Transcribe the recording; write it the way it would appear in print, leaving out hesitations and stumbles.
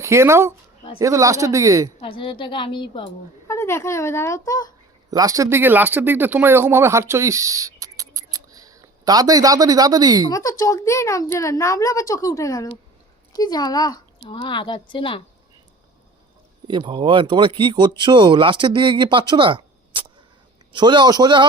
খেয়ে নাও, এ তো লাস্টের দিকে। 5,000 টাকা আমিই পাবো। আরে দেখা যাবে, দাঁড়াও তো। লাস্টের দিকটা তোমরা এরকম ভাবে হাঁটছো, ইস। তাড়াতাড়ি তাড়াতাড়ি তাড়াতাড়ি। আমার তো চোখ দিয়েই নামছে না, নামলে আবার চোখে উঠে গেল, কি জ্বালা। আমার আগাচ্ছে না। এ ভগবান, তোমরা কি করছো? লাস্টের দিকে গিয়ে পাচ্ছ না? সোজা হও, সোজা হও।